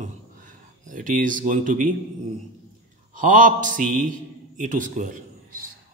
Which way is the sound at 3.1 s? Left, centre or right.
Right.